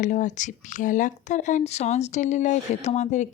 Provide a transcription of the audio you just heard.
ভালো আছি। Piyal Akter and sons daily লাইফে তোমাদের।